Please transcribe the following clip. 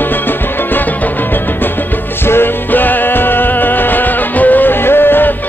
Shame them, oh yeah.